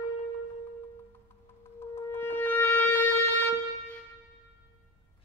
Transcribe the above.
(no speech)